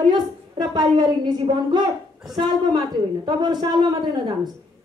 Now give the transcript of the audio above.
गरियोस् र पारिवारिक निजी वनको सालको मात्रै होइन, तपाईँहरू सालमा मात्रै नजानुहोस्।